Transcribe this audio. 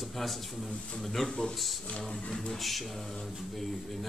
A passage from the notebooks in which the